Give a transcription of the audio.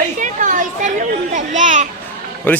Toys എല്ലാം ഉണ്ടല്ലേ? ഒരു.